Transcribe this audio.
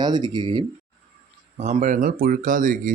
ാതിരിക്കുകയും മാമ്പഴങ്ങൾ പുഴുക്കാതിരിക്കുകയും.